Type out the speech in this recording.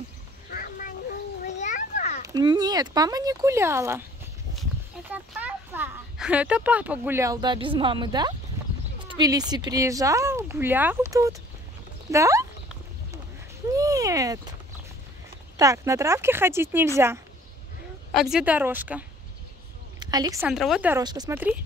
Мама не гуляла? Нет, мама не гуляла. Это папа. Это папа гулял, да, без мамы, да? В Тбилиси приезжал, гулял тут. Да? Нет. Так, на травке ходить нельзя. А где дорожка? Александра, вот дорожка, смотри.